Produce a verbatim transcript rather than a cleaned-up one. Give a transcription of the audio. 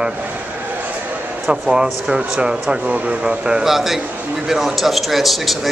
Tough loss, Coach. Uh, talk a little bit about that. Well, I think we've been on a tough stretch, six of eight.